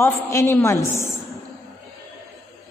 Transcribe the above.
Of animals.